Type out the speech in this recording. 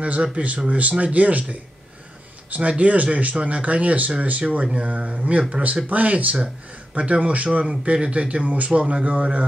Записываю с надеждой, что наконец сегодня мир просыпается, потому что он перед этим, условно говоря,